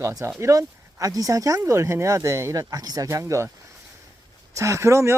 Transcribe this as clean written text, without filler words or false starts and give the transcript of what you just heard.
자, 이런 아기자기한 걸 해내야 돼. 이런 아기자기한 걸. 자, 그러면.